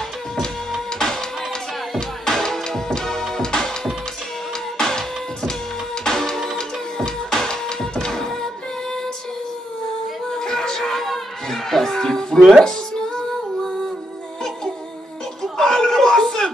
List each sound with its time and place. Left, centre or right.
0.9 s music: centre
4.7 s music: centre
10.3 s music: centre
15.5 s a sound: centre